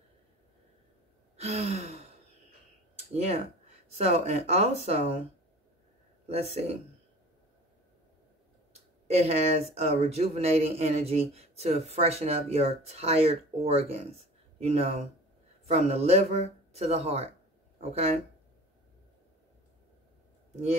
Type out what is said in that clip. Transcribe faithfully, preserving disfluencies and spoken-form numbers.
Yeah. So, and also, let's see. It has a rejuvenating energy to freshen up your tired organs, you know, from the liver to the heart. Okay? Yeah.